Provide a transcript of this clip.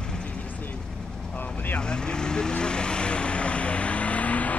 It's easy to see. But yeah, you did the circle from there.